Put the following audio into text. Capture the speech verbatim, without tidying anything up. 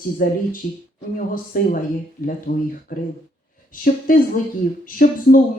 Залічі, у нього сила є для твоїх крил. Щоб ти злетів, щоб знов.